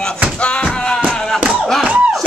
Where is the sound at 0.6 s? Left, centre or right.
Centre.